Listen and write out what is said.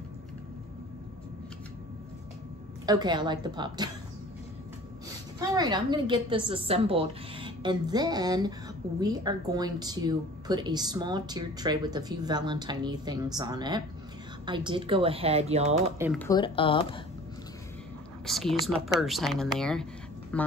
Okay, I like the pop. All right, I'm gonna get this assembled, and then we are going to put a small tiered tray with a few Valentine-y things on it. I did go ahead, y'all, and put up, excuse my purse hanging there,